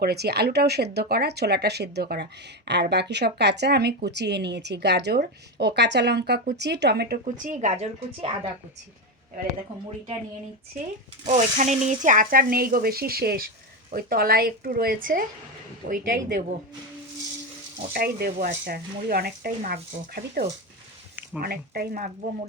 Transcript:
করেছি। আলুটাও সেদ্ধ করা, ছোলাটা সেদ্ধ করা, আর বাকি সব কাঁচা আমি কুচিয়ে নিয়েছি। গাজর ও কাঁচা লঙ্কা কুচি, টমেটো কুচি, গাজর কুচি, আদা কুচি। এবারে দেখো মুড়িটা নিয়ে নিচ্ছি। ও এখানে নিয়েছি, আচার নেই গো বেশি, শেষ, ওই তলায় একটু রয়েছে, ওইটাই দেবো, ওটাই দেবো আচার। মুড়ি অনেকটাই মাখবো, খাবি তো? অনেকটাই মাখবো মুড়ি।